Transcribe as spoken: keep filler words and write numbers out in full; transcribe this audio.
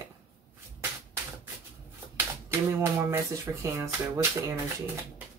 Give me one more message for Cancer. What's the energy?